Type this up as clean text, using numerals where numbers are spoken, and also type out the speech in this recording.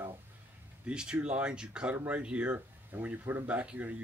These two lines, you cut them right here, and when you put them back, you're going to